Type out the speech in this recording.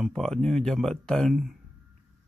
Nampaknya jambatan.